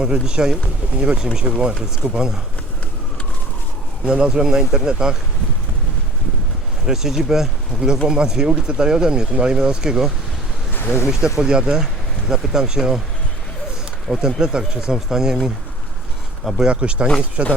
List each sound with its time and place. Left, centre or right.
0.0 s speech: centre
4.0 s speech: centre
6.8 s speech: centre
10.8 s a sound: left
11.3 s speech: centre
14.2 s speech: centre
16.6 s speech: centre